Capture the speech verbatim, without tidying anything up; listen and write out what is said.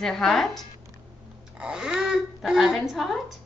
Is it hot? The oven's hot?